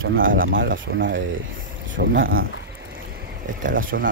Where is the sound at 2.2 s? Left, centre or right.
Right.